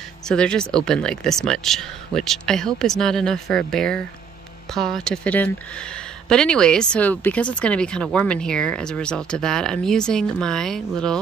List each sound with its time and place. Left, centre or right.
0.3 s speech: centre